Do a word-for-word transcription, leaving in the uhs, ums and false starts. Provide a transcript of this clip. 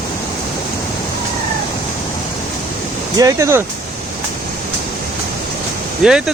ये इथे तो, ये इथे.